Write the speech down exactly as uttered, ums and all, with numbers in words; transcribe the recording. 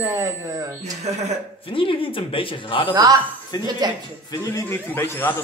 Zeggen. Vinden jullie niet een beetje raar dat... Nou, Vinden jullie, Redemption. Vinden jullie het niet een beetje raar dat